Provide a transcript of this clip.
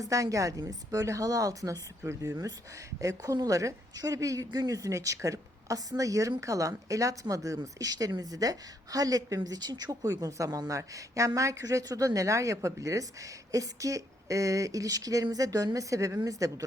Geldiğimiz, böyle halı altına süpürdüğümüz konuları şöyle bir gün yüzüne çıkarıp aslında yarım kalan, el atmadığımız işlerimizi de halletmemiz için çok uygun zamanlar. Yani Merkür Retro'da neler yapabiliriz? Eski ilişkilerimize dönme sebebimiz de budur.